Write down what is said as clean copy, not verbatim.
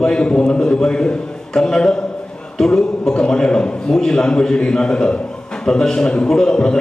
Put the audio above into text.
ದುಬೈಗೆ ಪೋಂದು ದುಬೈಡ್ ಕನ್ನಡ, ತುಳು ಬೊಕ್ಕ ಮಲಯಾಳಂ ಮೂಜಿ ಲ್ಯಾಂಗ್ವೇಜ್ ಈ ನಾಟಕ ಪ್ರದರ್ಶನಕ್ಕೆ ಕೂಡ.